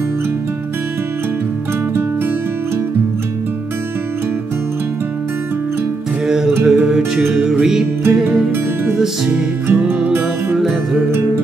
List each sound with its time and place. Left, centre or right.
6.2 s music: centre
9.7 s music: right
9.9 s music: centre
10.6 s music: centre